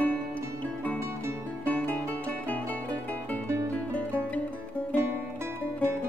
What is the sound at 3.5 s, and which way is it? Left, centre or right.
Music, right.